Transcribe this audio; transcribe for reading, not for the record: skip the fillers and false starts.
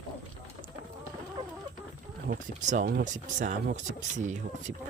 62 63 64 65.